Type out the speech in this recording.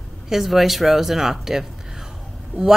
His voice rose an octave.